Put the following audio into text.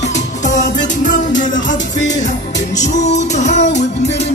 طابتنا بنلعب فيها، بنشوطها وبنرميها.